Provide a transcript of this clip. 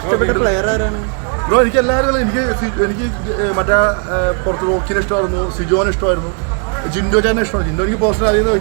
ഇഷ്ടപ്പെട്ട പ്ലെയർ ആരാണ്? ബ്രോ, എനിക്ക് എല്ലാവരും, എനിക്ക് മറ്റേ പുറത്ത് റോക്കിനെ ഇഷ്ടമായിരുന്നു, സിജോനെ ഇഷ്ടമായിരുന്നു, ജിൻഡോ ചേട്ടനെ ഇഷ്ടമാണ്. ജിൻഡോ എനിക്ക് പേഴ്സണൽ അറിയുന്ന.